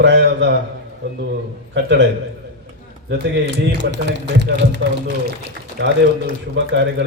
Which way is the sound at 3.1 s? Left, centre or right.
Right.